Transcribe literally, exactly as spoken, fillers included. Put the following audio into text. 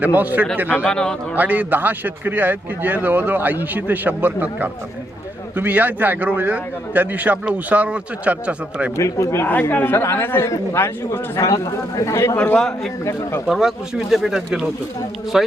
Demonstrate केलेलं आहे आणि दहा शेतकरी आहेत की जे जवळजवळ ऐंशी ते शंभर टन काढतात. तुम्ही या इथे ॲग्रो, म्हणजे त्या दिवशी आपलं उसावरचं चर्चासत्र आहे. बिलकुल बिलकुल. सर, आणायचं एक लहानशी गोष्ट सांगतो. एक परवा एक मिनिट. परवा कृषी विद्यापीठात गेलो होतो. सॉईल.